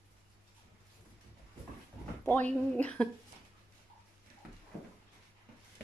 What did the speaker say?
Boing.